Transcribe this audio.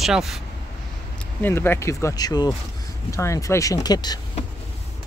Shelf. And in the back you've got your tire inflation kit.